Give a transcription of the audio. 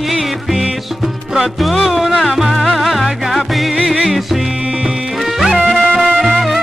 Προτού να μ' αγαπήσεις.